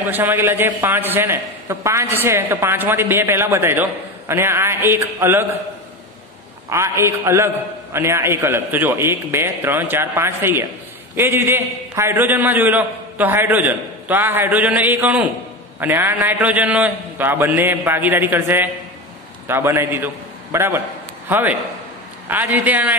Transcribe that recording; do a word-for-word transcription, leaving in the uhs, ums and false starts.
કક્ષામાં કેટલા છે? પાંચ છે ને? તો પાંચ છે, તો પાંચમાંથી બે પહેલા બતાવી દો અને આ એક અલગ, આ એક અલગ અને આ એક અલગ. તો જો એક, બે, ત્રણ, ચાર, પાંચ થઈ ગયા. એ જ રીતે હાઇડ્રોજનમાં જોઈ લો તો હાઇડ્રોજન, તો આ હાઇડ્રોજનનો એક અણુ અને આ નાઇટ્રોજનનો, તો આ બંને ભાગીદારી કરશે, તો આ બનાવી દીધું, બરાબર. હવે આ જ રીતે આ.